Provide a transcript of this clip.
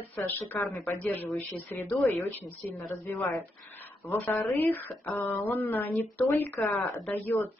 Шикарной поддерживающей средой и очень сильно развивает. Во-вторых, он не только дает